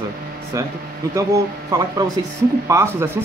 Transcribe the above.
certo? Então vou falar aqui para vocês 5 passos essenciais.